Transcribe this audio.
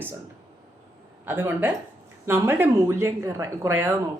ഉണ്ട്. അതുകൊണ്ട് നമ്മളുടെ മൂല്യം കുറയാതെ നോക്കുക.